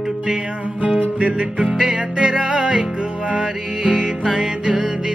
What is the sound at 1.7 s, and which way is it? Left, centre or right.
Music, right.